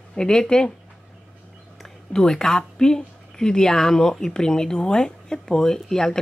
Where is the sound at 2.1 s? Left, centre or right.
Centre.